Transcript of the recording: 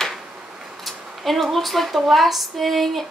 And it looks like the last thing